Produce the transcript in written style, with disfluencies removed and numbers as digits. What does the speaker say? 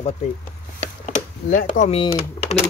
กติ และก็มี1